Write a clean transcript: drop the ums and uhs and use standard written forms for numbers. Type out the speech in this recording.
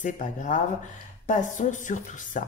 C'est pas grave. Passons sur tout ça.